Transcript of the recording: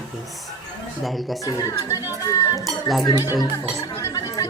Dahil kasi laging prito.